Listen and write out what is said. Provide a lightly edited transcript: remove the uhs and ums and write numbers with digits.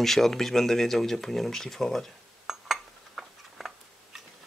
Mi się odbić, będę wiedział, gdzie powinienem szlifować.